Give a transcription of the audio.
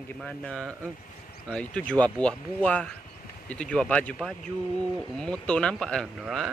Gimana? Itu jual buah-buah. Itu jual baju-baju, motor nampak.